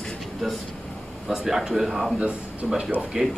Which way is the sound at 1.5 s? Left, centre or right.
Centre.